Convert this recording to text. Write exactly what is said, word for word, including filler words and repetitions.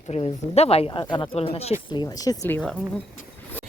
Привезу. Давай, А- Анатоліївна, щаслива, щаслива. Мгм.